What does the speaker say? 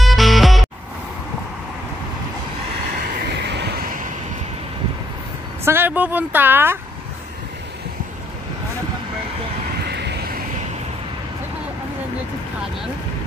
Saan kayo pupunta? Hanap ng burger. Ay, ano yan, YouTube channel?